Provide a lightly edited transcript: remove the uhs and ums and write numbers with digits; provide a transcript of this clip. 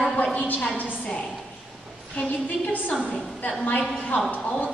What each had to say. Can you think of something that might have helped all of